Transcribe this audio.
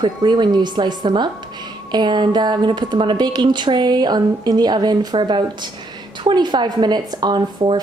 Quickly when you slice them up. And I'm going to put them on a baking tray in the oven for about 25 minutes on 4.